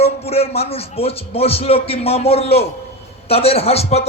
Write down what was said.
বহরমপুরের মানুষ বসলো কি মরলো, তাদের হাসপাতাল।